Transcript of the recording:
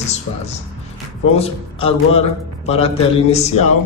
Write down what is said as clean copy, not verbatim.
Fazem. Vamos agora para a tela inicial.